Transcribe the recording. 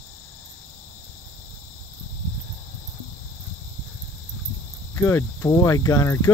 Good boy, Gunner.